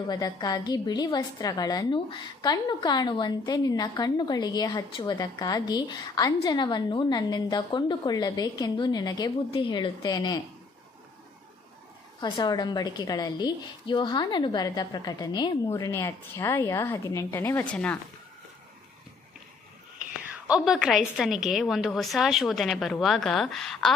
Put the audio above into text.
ವುದಕ್ಕಾಗಿ ಬಿಳಿ ವಸ್ತ್ರಗಳನ್ನು, ಕಣ್ಣು ಕಾಣುವಂತೆ ನಿನ್ನ ಕಣ್ಣುಗಳಿಗೆ ಹಚ್ಚುವುದಕ್ಕಾಗಿ ಅಂಜನವನ್ನು ನನ್ನಿಂದ ಕೊಂಡುಕೊಳ್ಳಬೇಕೆಂದು ನಿನಗೆ ಬುದ್ಧಿ ಹೇಳುತ್ತೇನೆ. ಹೊಸ ಒಡಂಬಡಿಕೆಗಳಲ್ಲಿ ಯೋಹಾನನು ಬರೆದ ಪ್ರಕಟಣೆ 3ನೇ ಅಧ್ಯಾಯ 18ನೇ ವಚನ. ಒಬ್ಬ ಕ್ರೈಸ್ತನಿಗೆ ಒಂದು ಹೊಸ ಶೋಧನೆ ಬರುವಾಗ.